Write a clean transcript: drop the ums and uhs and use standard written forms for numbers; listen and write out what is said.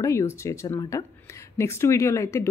Use చేయొచ్చు అనమాట. Next వీడియోలో అయితే.